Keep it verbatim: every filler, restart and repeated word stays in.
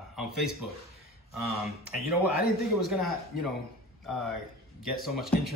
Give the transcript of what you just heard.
On Facebook. Um, and you know what? I didn't think it was gonna, you know, uh, get so much interest.